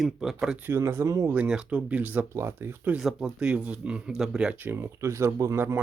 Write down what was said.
Він працює на замовлення, хто більш заплатить. Хтось заплатив добряче йому, хтось зробив нормально.